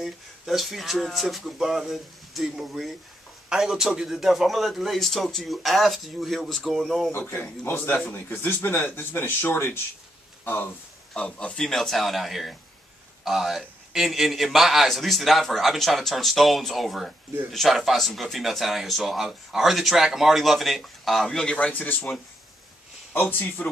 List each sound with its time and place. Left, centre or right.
0.0 s speech: centre
7.1 s speech: left
11.1 s a man's voice: centre
23.1 s speech: left